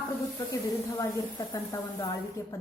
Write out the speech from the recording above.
ಪ್ರಭುತ್ವಕ್ಕೆ ವಿರುದ್ಧವಾಗಿರ್ತಕ್ಕಂಥ ಒಂದು ಆಳ್ವಿಕೆ.